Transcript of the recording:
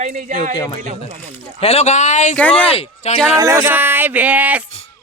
એવું કહેવા માંગીએ. હેલો ગાઈસ, કહી દે, ચેનલને ગાય ભેંસ.